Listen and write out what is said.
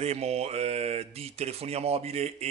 Parleremo di telefonia mobile.